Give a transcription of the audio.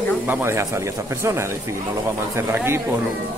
Vamos a dejar salir a estas personas, es decir, no los vamos a encerrar aquí por